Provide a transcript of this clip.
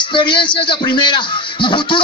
Experiencia es la primera y futuro.